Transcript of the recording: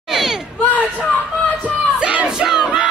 མ་ཆོག་མ་ཆོག། སེམས་ཤུགས་མ་